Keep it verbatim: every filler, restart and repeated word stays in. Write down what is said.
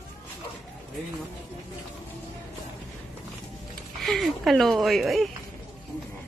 Ayun, no? Kaluoy, oy.